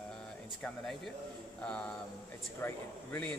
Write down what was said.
in Scandinavia. It's a great, really.